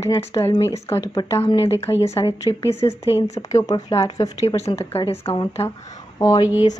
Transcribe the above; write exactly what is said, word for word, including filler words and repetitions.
Net style में इसका दुपट्टा हमने देखा। ये सारे थ्री पीसेस थे, इन सब के ऊपर flat fifty percent तक का डिस्काउंट था। और ये।